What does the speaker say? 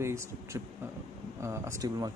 Based trip astable.